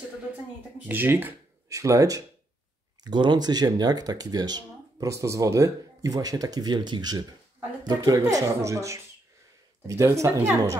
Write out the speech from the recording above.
Gzik, śledź, gorący ziemniak, taki wiesz, prosto z wody i właśnie taki wielki grzyb, do którego trzeba użyć widelca and noża.